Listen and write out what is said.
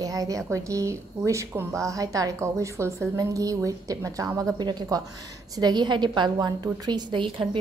ꯍꯥꯏꯗꯤ ꯑꯩꯈꯣꯏꯒꯤ ꯋꯤꯁꯀꯨꯝꯕ ꯍꯥꯏꯇꯥꯔꯦꯀꯣ, ꯋꯤꯁ ꯐꯨꯜꯐꯤꯜꯃꯦꯟꯒꯤ ꯋꯤꯁ ꯇꯤꯞ ꯃꯆꯥ ꯑꯃꯒ ꯄꯤꯔꯛꯀꯦꯀꯣ꯫ ꯁꯤꯗꯒꯤ ꯍꯥꯏꯗꯤ ꯄꯥꯏꯜ 1, 2, 3 ꯁꯤꯗꯒꯤ ꯈꯟꯕꯤ꯫